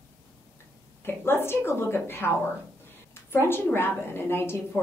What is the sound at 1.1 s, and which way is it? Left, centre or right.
A woman's voice, left.